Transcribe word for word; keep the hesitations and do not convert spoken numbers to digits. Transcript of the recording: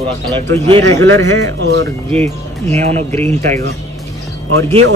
तो ये रेगुलर है और ये नियॉन और ग्रीन टाइगर और ये।